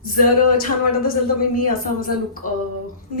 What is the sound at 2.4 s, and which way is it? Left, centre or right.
Speech, left.